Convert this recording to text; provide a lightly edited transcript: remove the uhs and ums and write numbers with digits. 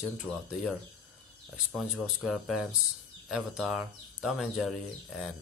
Throughout the year, like SpongeBob SquarePants, Avatar, Tom and Jerry, and